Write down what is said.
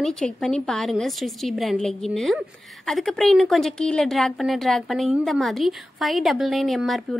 Check பண்ணி பாருங்கள் Sri brand லெக்கின்னு. அதுக்கப்புறம் இன்னும் கொஞ்சம் கீழே ட்ராக் பண்ண இந்த மாதிரி 599 MRP.